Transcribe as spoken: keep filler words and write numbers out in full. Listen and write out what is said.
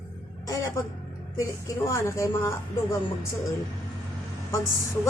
Ay la pag kinuha na kay mga dugang magsuon. Pag suga.